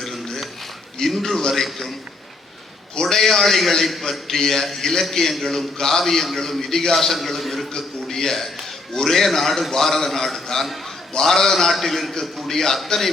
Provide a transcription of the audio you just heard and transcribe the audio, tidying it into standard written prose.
இருந்து இன்று வரைக்கும் கொடையாளிகளை பற்றிய இலக்கியங்களும் காவியங்களும் இதிகாசங்களும் இருக்கக்கூடிய ஒரே நாடு பாரத நாடு தான். பாரத நாட்டில் இருக்கக்கூடிய அத்தனை.